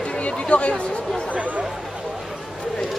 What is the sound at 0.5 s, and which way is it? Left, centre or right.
Speech, left.